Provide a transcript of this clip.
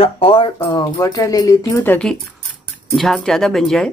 और वाटर ले लेती हूँ ताकि झाग ज़्यादा बन जाए।